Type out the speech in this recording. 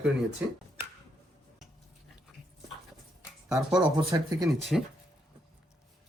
করে নিয়েছি। তারপর অপর সাইড থেকে নিচ্ছি।